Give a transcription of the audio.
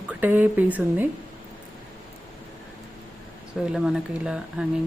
ఒకటే పీస్ ఉంది. సో ఇలా మనకి ఇలా హ్యాంగింగ్.